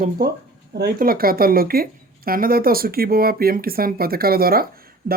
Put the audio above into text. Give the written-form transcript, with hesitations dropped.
రైతుల ఖాతాల్లోకి అన్నదాత సుఖీభవ, పిఎం కిసాన్ పథకాల ద్వారా.